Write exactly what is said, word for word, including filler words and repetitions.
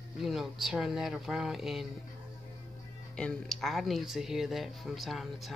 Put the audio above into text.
You know, turn that around, and, and I need to hear that from time to time.